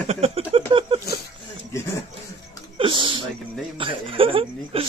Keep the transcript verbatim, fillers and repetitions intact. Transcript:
Gim nei ma e ni ko.